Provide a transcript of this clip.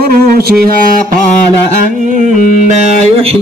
عروشها قال أنى يحيي.